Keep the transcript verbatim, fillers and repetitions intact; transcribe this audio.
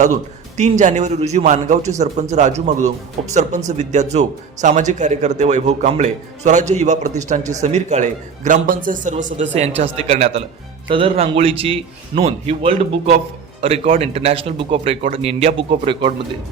साधून तीन जानेवारी रोजी मानगावचे सरपंच राजू मगदूम, उपसरपंच विद्या जोग, सामाजिक कार्यकर्ते वैभव कांबळे, स्वराज्य युवा प्रतिष्ठानचे समीर काळे, ग्रामपंचायत सर्व सदस्य यांच्या हस्ते करण्यात आलं. सदर रांगोळीची नोंद ही World Book of Record, International Book of Record आणि India book of रेकॉर्डमध्ये.